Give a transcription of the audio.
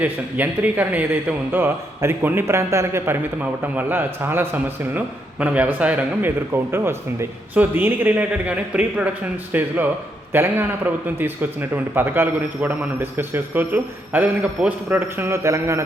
యంత్రీకరణ ఏదైతే ఉందో అది కొన్ని ప్రాంతాలకే పరిమితం అవ్వటం వల్ల చాలా సమస్యలను మన వ్యవసాయ రంగం ఎదుర్కొంటూ వస్తుంది. సో దీనికి రిలేటెడ్గానే ప్రీ ప్రొడక్షన్ స్టేజ్లో తెలంగాణ ప్రభుత్వం తీసుకొచ్చినటువంటి పథకాల గురించి కూడా మనం డిస్కస్ చేసుకోవచ్చు. అదేవిధంగా పోస్ట్ ప్రొడక్షన్లో తెలంగాణ